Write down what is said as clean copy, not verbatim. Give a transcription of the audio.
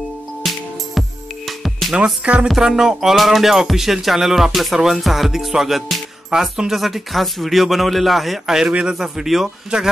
नमस्कार मित्रांनो, all around या ऑफिशियल चॅनलवर आपल्या सर्वांचं हार्दिक स्वागत. आज तुमच्यासाठी खास व्हिडिओ बनवलेला आहे, आयुर्वेदाचा व्हिडिओ. तुमच्या.